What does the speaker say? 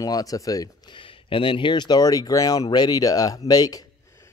Lots of food. And then here's the already ground, ready to make.